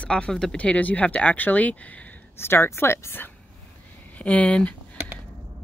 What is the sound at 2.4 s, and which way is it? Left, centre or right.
Speech, left.